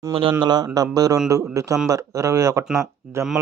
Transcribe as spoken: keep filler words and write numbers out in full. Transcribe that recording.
తొమ్మిది వందల డెబ్బై రెండు డిసెంబర్ ఇరవై ఒకటిన జమ్మల.